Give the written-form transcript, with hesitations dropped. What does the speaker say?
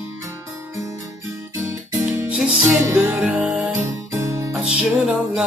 She said that I should have.